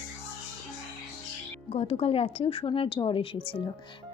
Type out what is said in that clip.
গতকাল রাত্রেও সোনার জ্বর এসেছিল।